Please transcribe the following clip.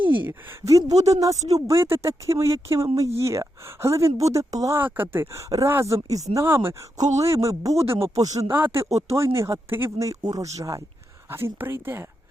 Він буде нас любити такими, якими ми є. Але він буде плакати разом із нами, коли ми будемо пожинати отой негативний урожай. А він прийде.